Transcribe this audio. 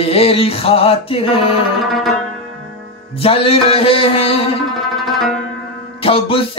तेरी खातिर जल रहे हैं कब।